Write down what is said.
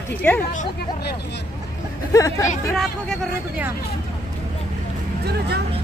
ठीक है। रात को क्या कर रहे हो तुम यहाँ? चलो जाओ।